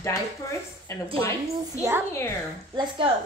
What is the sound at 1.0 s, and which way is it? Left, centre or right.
Speech, right.